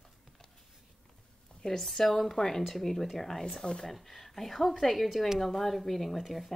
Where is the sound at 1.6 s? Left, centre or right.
Centre.